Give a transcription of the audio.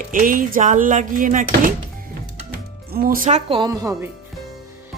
এই জাল লাগিয়ে নাকি মশা কম হবে।